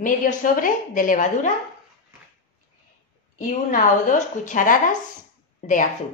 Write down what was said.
Medio sobre de levadura y una o dos cucharadas de azúcar.